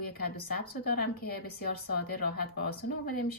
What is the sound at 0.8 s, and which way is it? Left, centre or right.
Speech, left.